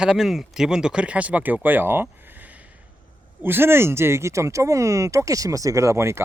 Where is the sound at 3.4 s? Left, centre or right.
Right.